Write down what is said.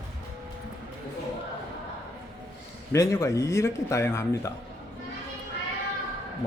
메뉴가 이렇게 다양합니다.